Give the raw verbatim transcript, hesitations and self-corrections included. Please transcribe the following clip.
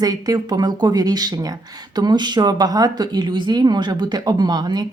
Зайти в помилкові рішення, тому що багато ілюзій, може бути обман.